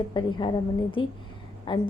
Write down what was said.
పరిహారం అనేది.